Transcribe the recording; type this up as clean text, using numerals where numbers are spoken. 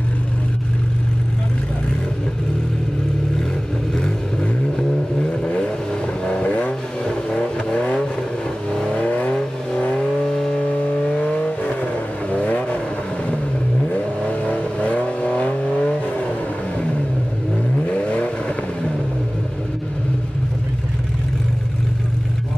(no speech)